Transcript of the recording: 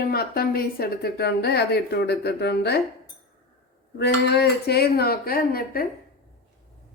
മത്തൻ പീസ് എടുത്തിട്ടുണ്ട്, അത് ഇട്ട് കൊടുത്തിട്ടുണ്ട്. ഇവിടെ നിങ്ങൾ ചെയ്ത് നോക്കുക, എന്നിട്ട്.